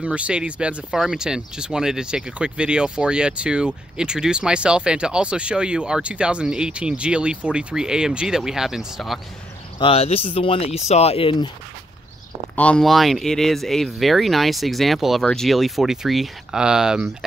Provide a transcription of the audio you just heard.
Mercedes-Benz of Farmington. Just wanted to take a quick video for you to introduce myself and to also show you our 2018 GLE 43 AMG that we have in stock. This is the one that you saw in online. It is a very nice example of our GLE 43.